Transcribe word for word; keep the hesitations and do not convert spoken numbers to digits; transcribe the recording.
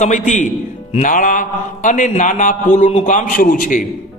સમયથી નાળા અને નાના પુલોનું કામ શરૂ છે.